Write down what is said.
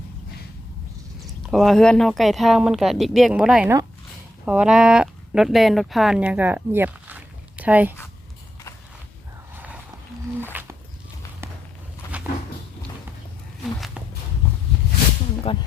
เพราะว่าเฮือนเฮาใกล้ทางมันก็ดิกเดี้ยงบ่ได้เนาะเพราะว่าถ้ารถแล่นรถผ่านหยังก็เหยียบ ใช่ ก่อน